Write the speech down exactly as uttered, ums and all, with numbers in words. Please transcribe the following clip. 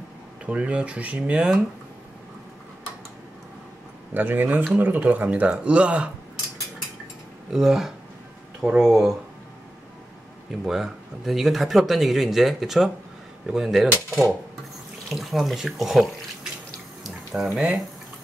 돌려주시면 나중에는 손으로도 돌아갑니다. 으아! 으아! 더러워. 이게 뭐야? 근데 이건 다 필요 없다는 얘기죠, 이제. 그쵸? 이거는 내려놓고 손, 손 한번 씻고, 그 다음에.